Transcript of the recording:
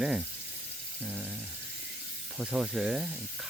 네, 버섯에.